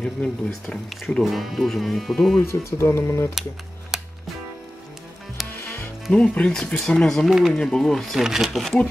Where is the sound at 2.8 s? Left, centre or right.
Left.